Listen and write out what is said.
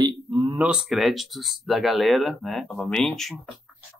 Nos créditos da galera, né? Novamente.